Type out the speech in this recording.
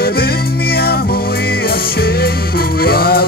Bym ja, mój Jasieńku, ja.